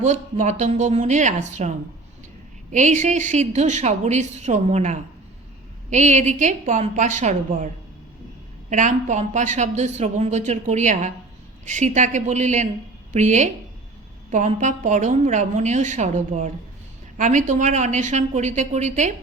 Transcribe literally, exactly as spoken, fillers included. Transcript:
মতঙ্গ মুনির আশ্রম। এই সেই সিদ্ধ শবরী শ্রমণা। এই এদিকে পম্পা সরোবর। রাম পম্পা শব্দ শ্রবণগোচর করিয়া সীতাকে বলিলেন, প্রিয়ে, পম্পা পরম রমণীয় সরোবর। আমি তোমার অন্বেষণ করিতে করিতে।